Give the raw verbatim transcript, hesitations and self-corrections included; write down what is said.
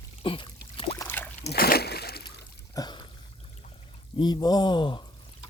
มีบ่?